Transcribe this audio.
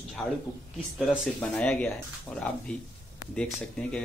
झाड़ू को किस तरह से बनाया गया है और आप भी देख सकते हैं कि।